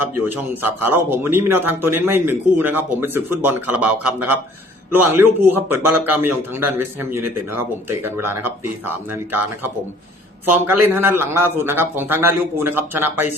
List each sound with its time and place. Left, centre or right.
0.0 s a man's voice: right
0.9 s speech: centre
10.5 s speech: centre